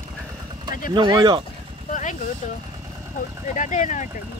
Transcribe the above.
Nhung ơi. Anh cứ từ hồi đã đen là.